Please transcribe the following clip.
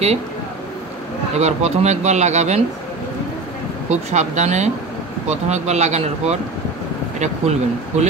এবার প্রথম একবার লাগাবেন খুব সাবধানে। প্রথম একবার লাগানোর পর এটা খুলবেন, খুলে।